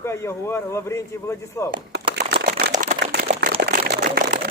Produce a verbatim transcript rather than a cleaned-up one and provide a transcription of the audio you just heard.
Ягуар Лаврентій Владислав.